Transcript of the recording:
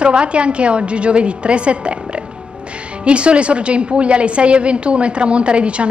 Trovati anche oggi, giovedì 3 settembre. Il sole sorge in Puglia alle 6:21 e tramonta alle 19.